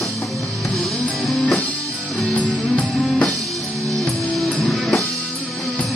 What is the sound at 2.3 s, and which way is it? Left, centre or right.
Music, centre.